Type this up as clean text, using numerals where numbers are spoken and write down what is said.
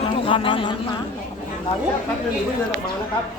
ร้อนร้อนร้อนร้อน แป๊บนึงเพิ่งเดินออกมานะครับ